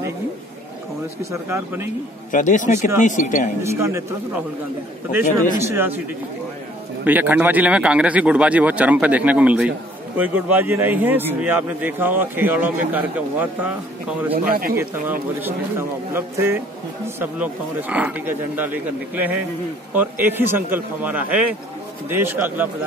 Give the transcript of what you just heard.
कांग्रेस की सरकार बनेगी। प्रदेश में कितनी सीटें आएंगी? जिसका नेतृत्व राहुल गांधी। प्रदेश में 20,000 सीटें जीतेंगी। भैया, खंडवा जिले में कांग्रेस की गुटबाजी बहुत चरम पर देखने को मिल रही है। कोई गुटबाजी नहीं है। सभी आपने देखा होगा खेगाड़ा में कार्यक्रम हुआ था, कांग्रेस पार्टी के तमाम वरिष्ठ नेता वहां उपलब्ध थे। सब लोग कांग्रेस पार्टी का झंडा लेकर निकले हैं और एक ही संकल्प हमारा है, देश का अगला प्रधान।